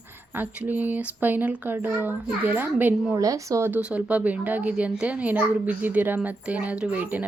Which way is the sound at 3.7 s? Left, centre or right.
Centre.